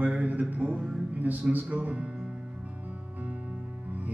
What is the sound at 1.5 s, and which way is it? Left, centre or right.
Music, right.